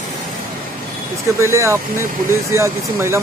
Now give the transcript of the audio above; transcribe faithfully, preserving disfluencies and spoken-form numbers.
इसके पहले आपने पुलिस या किसी महिला।